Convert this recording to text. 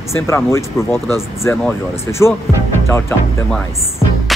Sempre à noite, por volta das 19 horas, fechou? Tchau, tchau, até mais.